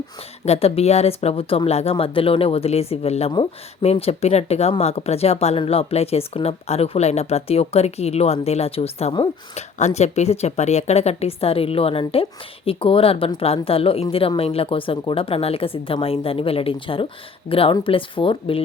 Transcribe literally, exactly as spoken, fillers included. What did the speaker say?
గత బీఆర్ఎస్ ప్రభుత్వం లాగా మధ్యలోనే వదిలేసి వెళ్ళము. మేము చెప్పినట్టుగా మాకు ప్రజాపాలనలో అప్లై చేసుకున్న అర్హులైన ప్రతి ఒక్కరికి ఇల్లు అందేలా చూస్తాము అని చెప్పేసి చెప్పారు. ఎక్కడ కట్టిస్తారు ఇల్లు అని అంటే, ఈ కోర్ అర్బన్ ప్రాంతాల్లో ఇందిరమ్మ ఇండ్ల కోసం కూడా ప్రణాళిక సిద్ధమైందని వెల్లడించారు. Ground plus four building.